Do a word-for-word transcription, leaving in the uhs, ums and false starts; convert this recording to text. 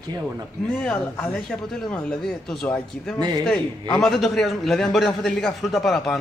Καίω να πούμε. Ναι, αλλά, αλλά έχει αποτέλεσμα. Δηλαδή το ζωάκι δεν μας φταίει. Ναι, έχει, έχει. Άμα δεν το χρειάζομαι, δηλαδή αν μπορείτε να φάτε λίγα φρούτα παραπάνω.